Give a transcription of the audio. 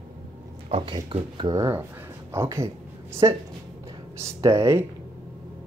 Okay, good girl. Okay, sit. Stay.